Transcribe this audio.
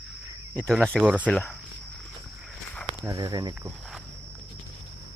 Ito na siguro sila. Naririnig ko.